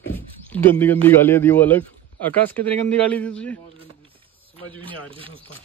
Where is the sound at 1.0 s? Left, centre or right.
Centre.